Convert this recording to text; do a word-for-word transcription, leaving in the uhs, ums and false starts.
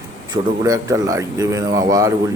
ছোটো করে একটা লাইক দেবেন। আবার বলি।